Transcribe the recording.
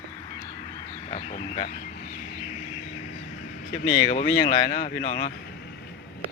ครับผมก็ คลิปนี้ก็บ่มีหยังหลายเนาะพี่น้องเนาะ